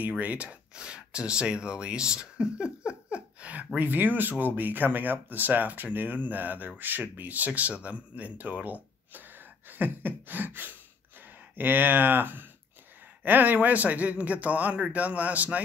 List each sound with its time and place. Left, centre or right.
0.2 s speech: right
9.7 s beatboxing: right
11.5 s speech: right